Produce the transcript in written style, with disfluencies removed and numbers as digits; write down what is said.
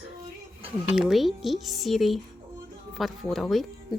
Білий і сірий фарфоровий.